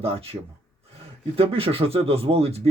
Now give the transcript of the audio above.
Задачам. І тим більше, що це дозволить.